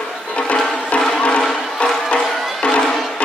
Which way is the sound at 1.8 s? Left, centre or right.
Left.